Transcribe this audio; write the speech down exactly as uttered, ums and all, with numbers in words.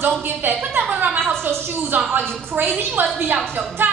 Don't get back. Put that run around my house with your shoes on. Are you crazy? You must be out your.